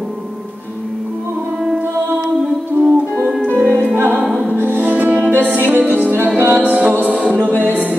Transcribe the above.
Contame tu condena, decime tus fracasos, no ves.